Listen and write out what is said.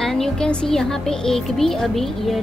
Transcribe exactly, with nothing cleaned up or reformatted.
And you can see यहाँ पे एक भी अभी।